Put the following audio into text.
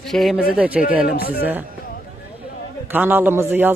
Şeyimizi de çekelim size. Kanalımızı yaz.